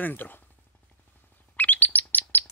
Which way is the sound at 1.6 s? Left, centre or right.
Left.